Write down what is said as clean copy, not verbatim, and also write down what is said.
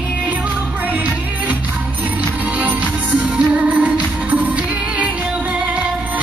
You breathe. I feel that.